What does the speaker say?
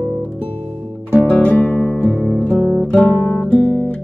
(no speech)